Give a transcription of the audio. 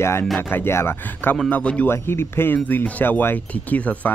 Na Kajala. Kama unavyojua hili penzi lishawahi tikisa sana.